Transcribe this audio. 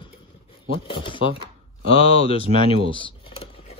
What the fuck? Oh, there's manuals.